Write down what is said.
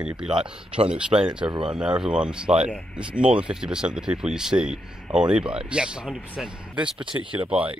And you'd be like trying to explain it to everyone. Now everyone's like, more than 50% of the people you see are on e-bikes. Yep, 100%. This particular bike